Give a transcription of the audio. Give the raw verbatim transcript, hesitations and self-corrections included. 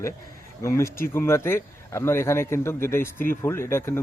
এবং মিষ্টি কুমড়াতে আপনার এখানে কিন্তু যেটা স্ত্রী ফুল, এটা কিন্তু।